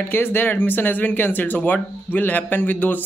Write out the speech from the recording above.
Case their admission has been cancelled. So what will happen with those?